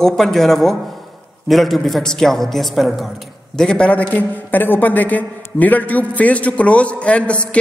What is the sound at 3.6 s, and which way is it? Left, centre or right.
A man's voice, centre.